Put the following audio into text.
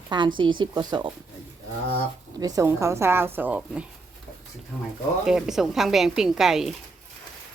ทาน40กว่าสอบ ครับ ไปส่งเขาซาวสอบนี่ ซื้อทางใหม่ก็ แกไปส่งทางแบงปิ้งไก่